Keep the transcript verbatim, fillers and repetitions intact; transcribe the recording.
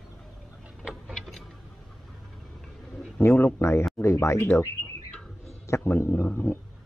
Nếu lúc này không đi bẫy được chắc mình.